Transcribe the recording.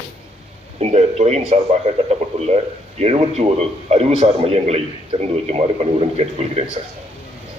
இந்த துறையின் சார்பாக கட்டப்பட்டுள்ள 71 அறிவுசார் மையங்களை திறந்து வைக்குமாறு பணிவுடன் கேட்டுக்கொள்கிறேன் சார்.